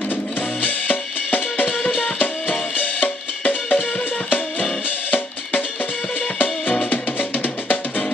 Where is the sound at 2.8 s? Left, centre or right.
Left.